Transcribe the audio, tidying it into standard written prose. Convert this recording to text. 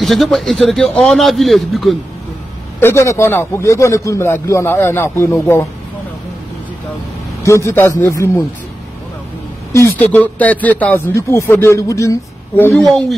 Ị chere ka ọ na village, biko. Ego ole ka ọ na-akwụ gị? Ego ole ka unu mere agree ọ na-akwụ gị n'ụgwọ? 20,000 every month. Izutego 30,000, rikwa ụfọdụ eri within one week. One week.